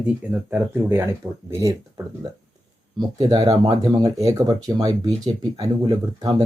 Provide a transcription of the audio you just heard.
എന്ന തരത്തിലൂടെയാണ് ഇപ്പോൾ വിലയിരുത്തപ്പെടുന്നത്. മുഖ്യധാരാ മാധ്യമങ്ങൾ ഏകപക്ഷീയമായി BJP അനുകൂല വൃത്താന്തങ്ങൾ.